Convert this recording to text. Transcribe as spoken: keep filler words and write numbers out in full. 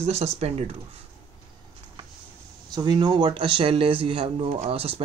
Is the suspended roof. So we know what a shell is. You have no uh, suspended.